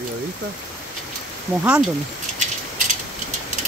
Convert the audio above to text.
Periodista. Mojándonos.